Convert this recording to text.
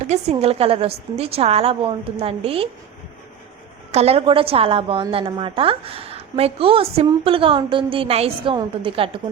Single colour వస్తుంది, చాలా బాగుంటుందండి. కలర్ కూడా చాలా బాగుందన్నమాట. మీకు సింపుల్గా ఉంటుంది, నైస్గా ఉంటుంది కట్టుకుంటే.